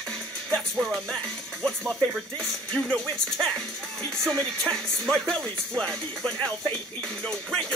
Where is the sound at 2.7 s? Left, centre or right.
Centre.